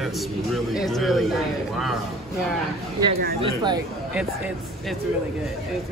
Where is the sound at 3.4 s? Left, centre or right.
Centre.